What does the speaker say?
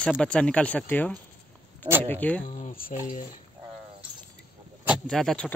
सब बच्चा निकाल सकते हो। ये देखिए, हाँ, सही है। ज़्यादा छोटा।